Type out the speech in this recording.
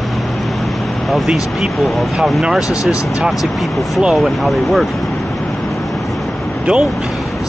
Of these people, of how narcissists and toxic people flow and how they work. Don't